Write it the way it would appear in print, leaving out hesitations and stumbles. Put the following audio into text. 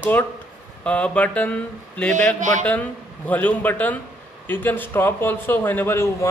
Record button, playback button, volume button. You can stop also whenever you want.